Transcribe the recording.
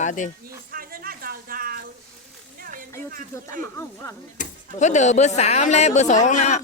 De. Khoerdeuq เบอร์ 3 laer เบอร์ 2 laer.